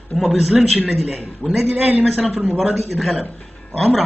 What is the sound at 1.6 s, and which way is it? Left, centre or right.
Speech, right.